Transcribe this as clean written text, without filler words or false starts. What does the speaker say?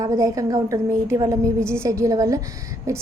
లాభదాయకంగా ఉంటుంది. మీ ఇటీవల మీ బిజీ షెడ్యూల్ వల్ల మీరు.